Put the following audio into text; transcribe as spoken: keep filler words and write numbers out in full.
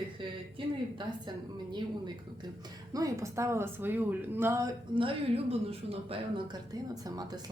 Тіней вдасться мені уникнути. Ну і поставила свою найулюбленішу, напевно, картину, це Мати.